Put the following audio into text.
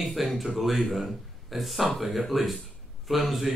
Anything to believe in as something at least flimsy.